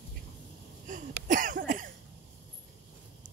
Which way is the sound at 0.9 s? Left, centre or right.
Right.